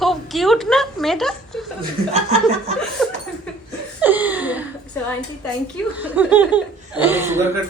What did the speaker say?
খুব কিউট না মেয়েটা? So auntie, thank you. Sugar cut.